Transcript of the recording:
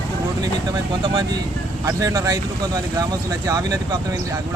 Road నిమిత్తమై కొంతమంది అటు సైడ్ ఉన్న రైతులు, కొంతమంది గ్రామస్తులు వచ్చి ఆ వినతి పత్రం అది కూడా.